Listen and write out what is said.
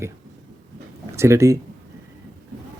ছেলেটি।